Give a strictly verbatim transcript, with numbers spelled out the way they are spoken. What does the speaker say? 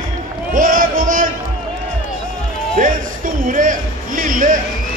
Og her kommer den! Den store, lille.